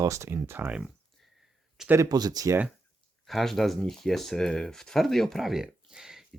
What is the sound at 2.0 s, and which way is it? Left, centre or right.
Speech, right.